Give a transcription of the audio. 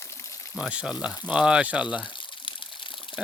Maşallah, maşallah.